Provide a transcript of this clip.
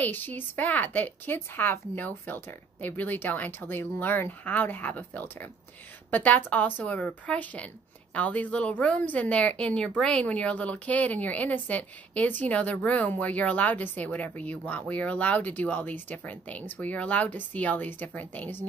She's fat. That kids have no filter. They really don't until they learn how to have a filter. But that's also a repression. All these little rooms in there in your brain when you're a little kid and you're innocent is, you know, the room where you're allowed to say whatever you want, where you're allowed to do all these different things, where you're allowed to see all these different things. And